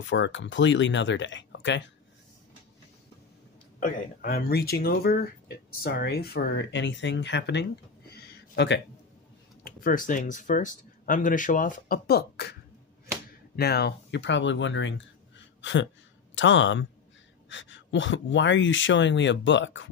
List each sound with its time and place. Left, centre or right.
0.0 s speech: left
3.8 s speech: left
8.1 s a sound: left
9.7 s speech: left
13.6 s speech: left